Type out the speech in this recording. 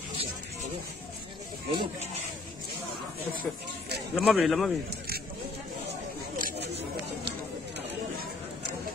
Lama bi, lama bi.